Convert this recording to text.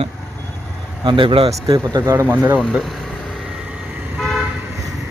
അതുകൊണ്ട് ഇവിടെ SK Pottekkatt മന്ദിരമുണ്ട്.